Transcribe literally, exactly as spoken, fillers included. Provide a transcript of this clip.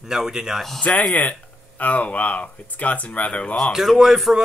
No, we did not. Dang it! Oh, wow. It's gotten rather long. Get away from